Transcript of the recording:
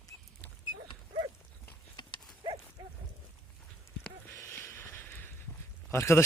Arkadaşlar.